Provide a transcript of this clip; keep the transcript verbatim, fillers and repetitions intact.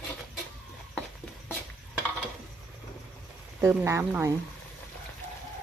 เติมน้ำหน่อย